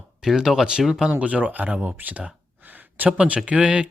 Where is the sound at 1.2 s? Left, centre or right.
Right.